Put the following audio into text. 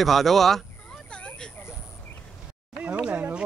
爬到啊？係好靚嘅。